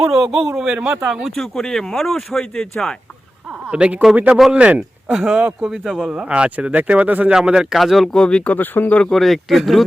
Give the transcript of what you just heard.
গৌরবের মাথা উঁচু করে মানুষ হইতে চায়। এটা কি কবিতা বললেন? কবিতা বললাম। আচ্ছা, তো দেখতে পাচ্ছেন যে আমাদের কাজল কবি কত সুন্দর করে একটি দ্রুত।